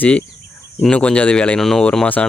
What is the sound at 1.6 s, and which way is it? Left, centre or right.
Speech, centre.